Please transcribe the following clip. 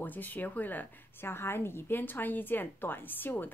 我就学会了小孩里边穿一件短袖的。